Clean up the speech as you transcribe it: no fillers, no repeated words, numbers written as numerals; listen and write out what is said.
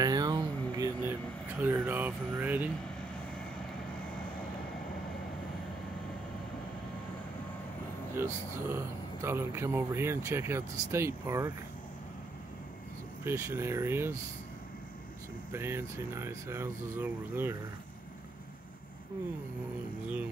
Down, getting it cleared off and ready. Just thought I'd come over here and check out the state park. Some fishing areas, some fancy nice houses over there. Zoom.